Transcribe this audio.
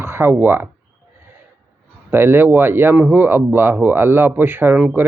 হাওয়া। তাইলে ওয়া ইয়ামহু আল্লাহ, আল্লাহ অপসারণ করে।